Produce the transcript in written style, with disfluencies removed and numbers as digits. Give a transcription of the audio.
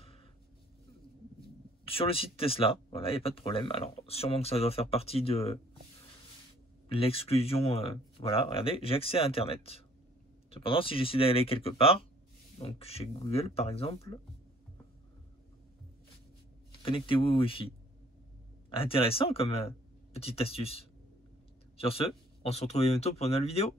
Sur le site Tesla, voilà, il n'y a pas de problème. Alors, sûrement que ça doit faire partie de l'exclusion. Voilà, regardez, j'ai accès à Internet. Cependant, si j'essaie d'aller quelque part, donc chez Google par exemple, connectez-vous au Wi-Fi. Intéressant comme petite astuce. Sur ce, on se retrouve bientôt pour une nouvelle vidéo.